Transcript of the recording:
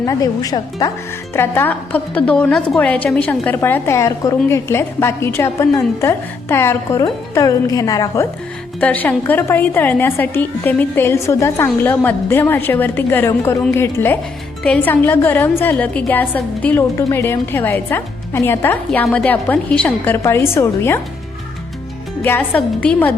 देऊ शकता. तर आता फक्त दोनच गोळ्याच्या मी शंकरपाळ्या तयार करून घेतल्यात, बाकीच्या आपण नंतर तयार करून तळून घेणार आहोत. तर शंकरपाळी तळण्यासाठी इथे मी तेलसुद्धा चांगलं मध्यम आचेवरती गरम करून घेतलं आहे. तेल चांगलं गरम झालं की गॅस अगदी low to medium ठेवायचा आणि आता यामध्ये आपण ही शंकरपाळी सोडूया. गॅस अगदी.